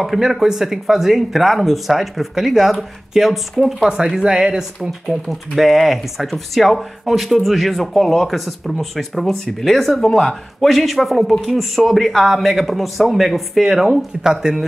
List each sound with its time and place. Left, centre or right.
0.0 s speech: centre
4.2 s speech: centre
5.0 s speech: centre
10.7 s speech: centre